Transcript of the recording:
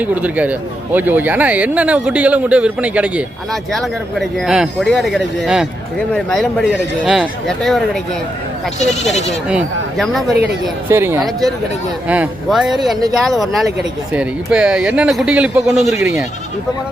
கொடுத்துருக்காரு. Okay okay. அண்ணா, என்னென்ன குட்டிகளும் உங்கள்கிட்ட விற்பனை கிடைக்கும்? அண்ணா, சேலங்கருப்பு கிடைக்கும், கொடியாடு கிடைக்கும், இதே மாதிரி மயிலம்பாடி கிடைக்கும், எட்டையவரம் கிடைக்கும், கச்சக்கட்டி கிடைக்கும், ஜமுனாபரி கிடைக்கும். சரிங்க. தலைச்சேரி கிடைக்கும், கோயரி என்னைக்காவது ஒரு நாளைக்கு கிடைக்கும். சரி, இப்போ என்னென்ன குட்டிகள் இப்போ கொண்டு வந்திருக்கிறீங்க? இப்போ.